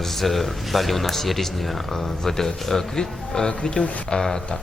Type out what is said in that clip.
Далі у нас є різні види квітів. Так.